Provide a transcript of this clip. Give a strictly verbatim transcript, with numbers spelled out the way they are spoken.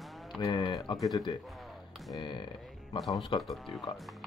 えー、開けてて、えー、まあ楽しかったっていうか。